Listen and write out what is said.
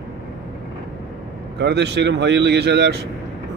Kardeşlerim hayırlı geceler.